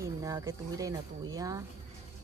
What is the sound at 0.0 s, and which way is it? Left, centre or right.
Speech, centre.